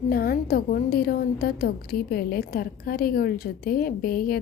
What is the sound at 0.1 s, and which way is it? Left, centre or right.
A woman's voice, left.